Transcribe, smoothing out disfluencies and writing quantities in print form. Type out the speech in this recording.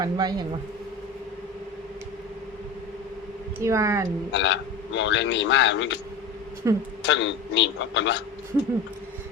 ฝันว่าอิหยังวะ ที่ว่า นั่นล่ะ เว้าเรื่องนี้มามันก็เทิงนี่เพิ่นว่า